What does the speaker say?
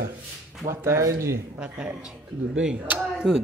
Boa tarde. Boa tarde. Tudo bem? Tudo.